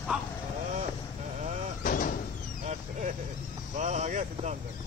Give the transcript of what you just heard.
باہر آ گیا سدھا اندر۔